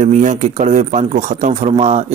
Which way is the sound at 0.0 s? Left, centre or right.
Right.